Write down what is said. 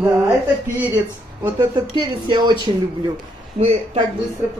Да, это перец. Вот этот перец я очень люблю. Мы так быстро.